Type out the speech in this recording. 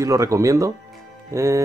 Lo recomiendo.